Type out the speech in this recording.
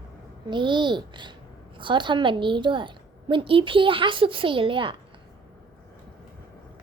นี่ เขาทำแบบนี้ด้วยเหมือน EP 54เลยอะ